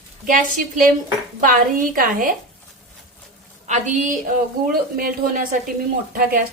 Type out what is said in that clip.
गॅसची फ्लेम बारीक आहे. आधी गूळ मेल्ट होण्यासाठी मी मोठा गॅस.